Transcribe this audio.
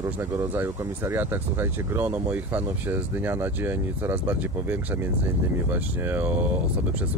Różnego rodzaju komisariatach. Słuchajcie, grono moich fanów się z dnia na dzień coraz bardziej powiększa, między innymi właśnie o osoby.